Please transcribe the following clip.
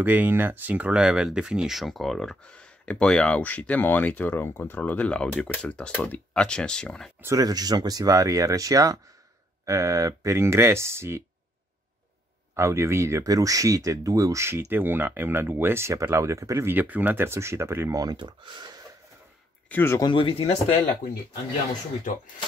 Gain, synchro level, definition, color. E poi ha uscite monitor, un controllo dell'audio e questo è il tasto di accensione. Sul retro ci sono questi vari RCA per ingressi audio e video, per uscite due uscite, una e una due, sia per l'audio che per il video, più una terza uscita per il monitor. Chiuso con due viti in stella, quindi andiamo subito.